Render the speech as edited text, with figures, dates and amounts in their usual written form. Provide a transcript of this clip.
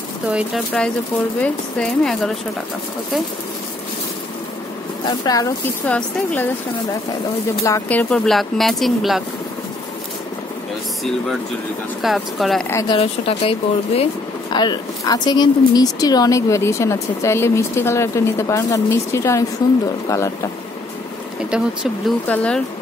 তো এটার প্রাইসও পড়বে সেম 1100 টাকা। ওকে, তারপরে আরো কিছু আছে, এগুলো জাস্ট আমি দেখাই দাও। ওই যে ব্ল্যাকের উপর black, matching black, silver জরির কাজ করা, 1100 টাকাই পড়বে। আর আছে কিন্তু মিষ্টির অনেক ভেরিয়েশন আছে, চাইলে মিষ্টি কালার একটা নিতে পারেন, কারণ মিষ্টিটা অনেক সুন্দর কালারটা। এটা হচ্ছে ব্লু কালার।